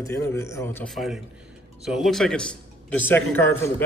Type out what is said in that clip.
At the end of it, oh, it's a fighting. So it looks like it's the second card from the back.